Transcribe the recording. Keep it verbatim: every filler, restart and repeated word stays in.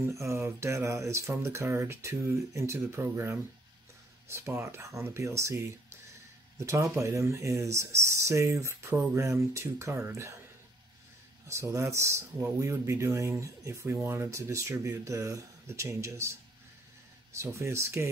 Of data is from the card to into the program spot on the P L C. The top item is save program to card. So that's what we would be doing if we wanted to distribute the, the changes. So if we escape,